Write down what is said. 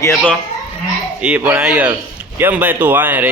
ગયો તો એ પણ આવી ગયો. કેમ ભાઈ, તું વાંહે રહી?